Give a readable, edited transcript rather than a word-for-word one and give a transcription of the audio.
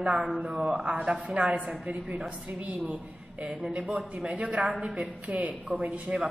Andando ad affinare sempre di più i nostri vini nelle botti medio-grandi perché, come diceva